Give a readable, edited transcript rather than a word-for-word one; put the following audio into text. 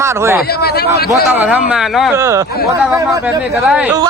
ะเฮ้ย บ่ต้องเอาธรรมะเนาะ บ่ต้องธรรมะแบบนี้ก็ได้